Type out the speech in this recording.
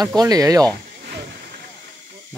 Kob liam yom.